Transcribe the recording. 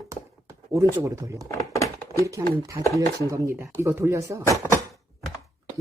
오른쪽으로 돌려. 이렇게 하면 다 돌려진 겁니다. 이거 돌려서.